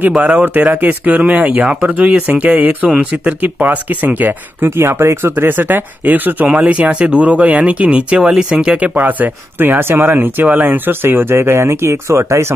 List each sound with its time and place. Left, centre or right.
0.1 s speech: right
4.6 s speech: right; by 8.9 s centre
8.9 s speech: right